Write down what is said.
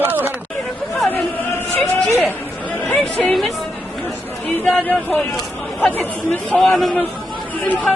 Bir tane çiftçi. Her şeyimiz ihracat oldu. Patatesimiz, soğanımız, bizim.